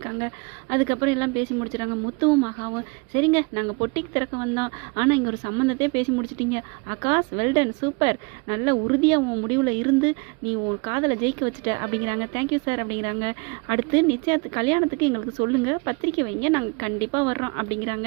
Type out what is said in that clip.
இருக்காங்க. அதுக்கப்புறம் எல்லாம் பேசி முடிச்சிட்டாங்க. முத்துவும் மகாவும், சரிங்க நாங்கள் பொட்டிக்கு திறக்க வந்தோம், ஆனால் இங்கே ஒரு சம்மந்தத்தையே பேசி முடிச்சிட்டீங்க. ஆகாஷ் well done, super, நல்ல உறுதியாக உன் முடிவில் இருந்து நீ உன் காதலை ஜெயிக்க வச்சுட்ட அப்படிங்கிறாங்க. Thank you sir அப்படிங்கிறாங்க. அடுத்து நிச்சயத்து கல்யாணத்துக்கு எங்களுக்கு சொல்லுங்கள், பத்திரிக்கை வைங்க, நாங்கள் கண்டிப்பாக வர்றோம் அப்படிங்கிறாங்க.